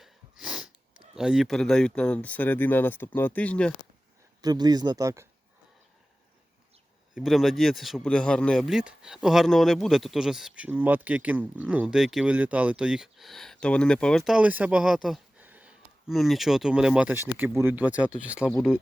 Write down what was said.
А її передають на середину наступного тижня, приблизно так. І будемо надіятися, що буде гарний обліт. Ну, гарного не буде, тут уже матки, які, ну, деякі вилітали, то вони не поверталися багато. Ну нічого, то в мене маточники будуть 20 числа, буду.